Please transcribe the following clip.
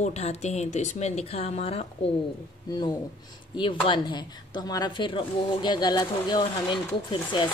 उठाते हैं तो इसमें लिखा हमारा ओ नो, ये 1 है, तो हमारा फिर वो हो गया, गलत हो गया और हमें इनको फिर से।